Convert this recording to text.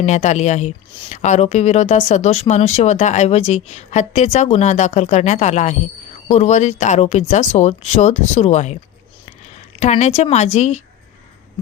करण्यात आली आहे. आरोपीविरोधात सदोष मनुष्यवधाऐवजी हत्येचा गुन्हा दाखल करण्यात आला आहे. उर्वरित आरोपींचा शोध सुरू आहे. ठाण्याचे माजी.